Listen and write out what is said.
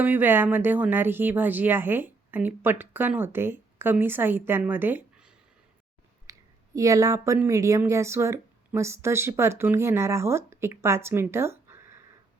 कमी वेळामध्ये होणारी ही भाजी आहे आणि पटकन होते कमी साहित्यांमध्ये. याला आपण मीडियम गॅसवर मस्त अशी परतून घेणार आहोत एक 5 मिनटं.